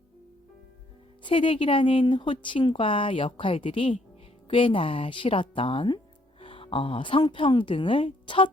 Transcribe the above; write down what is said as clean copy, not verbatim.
새댁이라는 호칭과 역할들이 꽤나 싫었던 성평등을 첫